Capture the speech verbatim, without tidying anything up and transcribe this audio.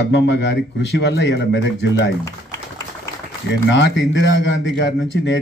పద్మమ్మ గారి కృషి వల్ల ఇలా మెదక్ జిల్లా అయింది. నాటి ఇందిరాగాంధీ గారి నుంచి నేటి.